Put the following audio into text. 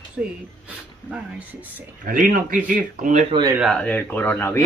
Sí. Ay, sí, sí. Ali no quise ir con eso del coronavirus.